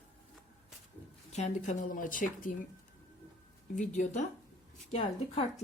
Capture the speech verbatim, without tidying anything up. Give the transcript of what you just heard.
Kendi kanalıma çektiğim videoda geldi kart.